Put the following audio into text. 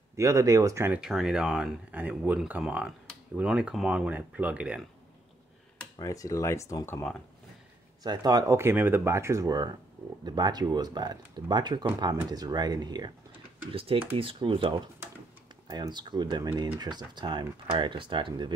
The other day I was trying to turn it on and it wouldn't come on. It would only come on when I plug it in. Right, see the lights don't come on. So I thought, okay, maybe the battery was bad. The battery compartment is right in here. You just take these screws out. I unscrewed them in the interest of time prior to starting the video.